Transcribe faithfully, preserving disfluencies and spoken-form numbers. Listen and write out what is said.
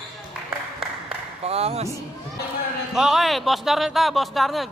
Pangangas. Okay, Boss Darnell ta, Boss Darnell.